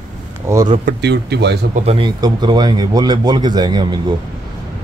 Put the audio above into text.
और पट्टी उट्टी भाई साहब पता नहीं कब करवाएंगे, बोल के जाएंगे हम इनको।